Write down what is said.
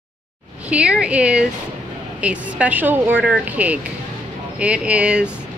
Here is a special order cake. It is